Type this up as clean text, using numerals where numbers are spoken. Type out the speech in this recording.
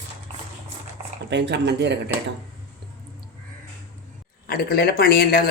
അപ്പം ഞാൻ ചമ്മന്തി അരക്കട്ടെ കേട്ടോ. അടുക്കളയിലെ പണിയെല്ലാം.